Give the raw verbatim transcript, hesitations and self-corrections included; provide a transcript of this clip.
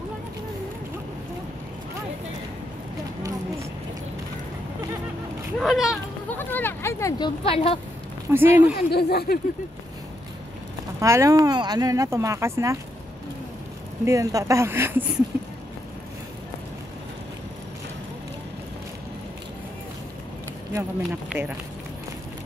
Wala. Bakit wala? Ay, nandiyan pala. O, sino? Nandun sa... Akala mo, ano na, tumakas na. Hindi na tatakas. Diyan kami nakatira.